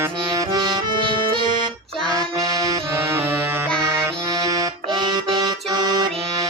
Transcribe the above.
ঝিক ঝিক ঝিক ঝিক চলে রেলগাড়ি, এতে চড়ে।